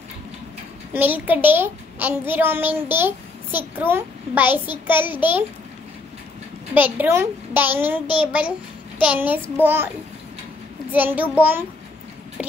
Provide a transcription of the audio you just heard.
Milk day, environment day, sick room, bicycle day, bedroom, dining table, tennis ball, Zandu bomb.